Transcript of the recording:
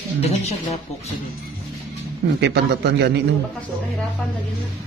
Daghan siya lapok sa Kay pandatan gani no. Bakas kahirapan lagi na.